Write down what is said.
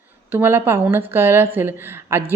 तुम्हाला पाहूनच कळलं असेल आजी.